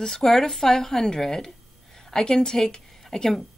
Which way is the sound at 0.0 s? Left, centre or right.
Centre.